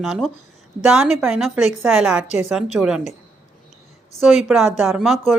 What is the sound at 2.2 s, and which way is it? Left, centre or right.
Speech, left.